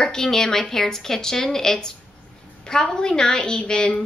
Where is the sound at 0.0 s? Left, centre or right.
Centre.